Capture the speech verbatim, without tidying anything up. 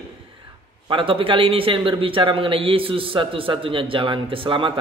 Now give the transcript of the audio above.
Pada topik kali ini saya berbicara mengenai Yesus satu-satunya jalan keselamatan.